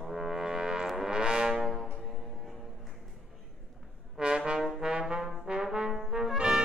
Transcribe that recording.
(no speech)